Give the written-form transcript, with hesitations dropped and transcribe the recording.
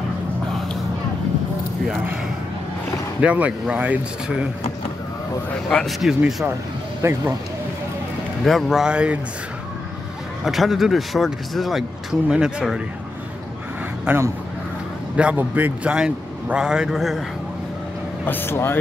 Yeah. They have like rides too. Excuse me, sorry. Thanks, bro. They have rides. I tried to do this short because this is like 2 minutes already. And they have a big giant ride right here. A slide.